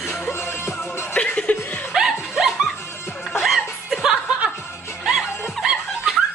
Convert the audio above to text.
Stop!